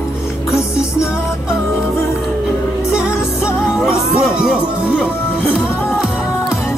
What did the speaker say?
'Cause it's not over till it's over. 뭐야, 뭐야, 뭐야.